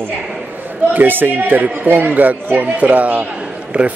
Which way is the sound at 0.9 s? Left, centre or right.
Right.